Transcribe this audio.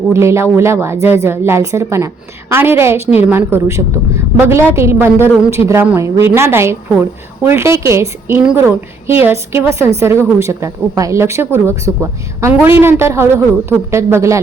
उरलेला ओलावा जळजळ, लालसरपणा आणि रॅश निर्माण करू शकतो. बगलातील बंद रोम छिद्रामुळे वेदनादायक फोड, उलटे केस, इनग्रोन हेअर्स किंवा संसर्ग होऊ शकतात. उपाय: लक्षपूर्वक सुकवा. अंघोळीनंतर हळूहळू थोपटत बगलाला.